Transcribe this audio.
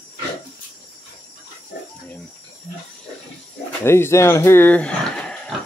And these down here,